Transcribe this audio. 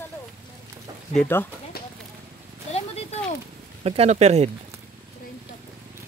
Dito? Dala mo dito. Magkano per head? 30 po.